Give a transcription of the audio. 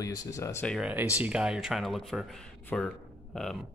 Uses. Say you're an AC guy, you're trying to look for